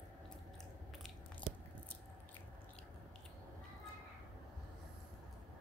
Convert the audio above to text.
(no speech)